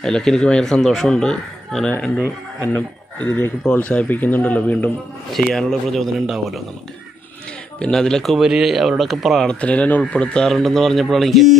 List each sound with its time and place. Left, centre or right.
0.0 s a man's voice: centre
2.7 s speech: left
5.3 s a man's voice: centre
6.1 s speech: centre
7.8 s a man's voice: centre
8.5 s speech: centre
9.5 s speech: left
10.5 s speech: centre